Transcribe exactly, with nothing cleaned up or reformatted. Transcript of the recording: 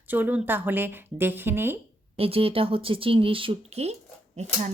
চলুন তাহলে দেখে নেই। এই যে এটা হচ্ছে চিংড়ি শুটকি, এখানে।